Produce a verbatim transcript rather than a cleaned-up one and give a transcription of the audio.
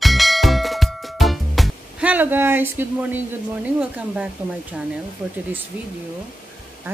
Hello guys! Good morning, good morning. Welcome back to my channel. For today's video,